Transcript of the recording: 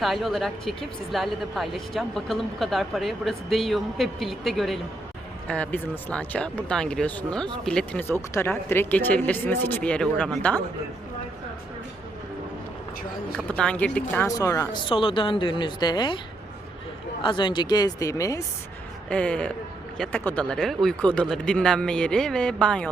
Detaylı olarak çekip sizlerle de paylaşacağım. Bakalım bu kadar paraya burası değiyor mu? Hep birlikte görelim. Business Lounge'a buradan giriyorsunuz. Biletinizi okutarak direkt geçebilirsiniz hiçbir yere uğramadan. Kapıdan girdikten sonra sola döndüğünüzde az önce gezdiğimiz yatak odaları, uyku odaları, dinlenme yeri ve banyo.